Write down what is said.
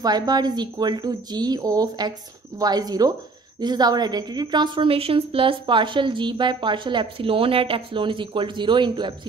Y bar is equal to g of x y0. This is our identity transformations plus partial g by partial epsilon at epsilon is equal to 0 into epsilon.